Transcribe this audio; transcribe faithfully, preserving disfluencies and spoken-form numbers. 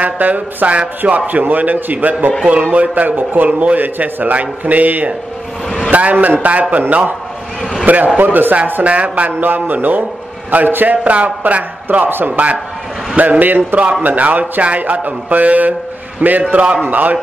ទៅផ្សារភ្ជាប់ជាមួយនឹងជីវិតបុគ្គលមួយទៅបុគ្គលមួយឲ្យចេះស្រឡាញ់គ្នា។ តែមិនតែប៉ុណ្ណោះ ព្រះពុទ្ធសាសនាបាននាំមនុស្សឲ្យចេះប្រើប្រាស់ទ្រព្យសម្បត្តិ ដែលមានទ្រព្យមិនឲ្យចាយអត់អំពើ មានទ្រព្យមិនឲ្យ